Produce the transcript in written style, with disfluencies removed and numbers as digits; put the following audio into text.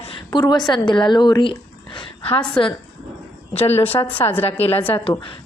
पूर्वसंध्येला लोहरी हा सण जल्लोषात साजरा केला जातो.